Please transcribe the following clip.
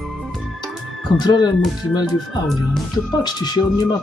Kontroler multimediów audio. No to patrzcie się, on nie ma.